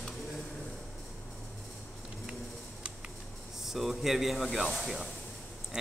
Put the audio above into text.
So here we have a graph here.